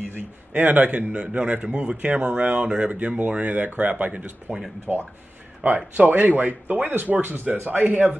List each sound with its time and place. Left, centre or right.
0.5 s speech: right
1.1 s speech: right
5.6 s speech: right